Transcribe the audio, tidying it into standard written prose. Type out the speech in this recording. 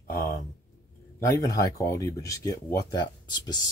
Not even high quality, but just get what that specific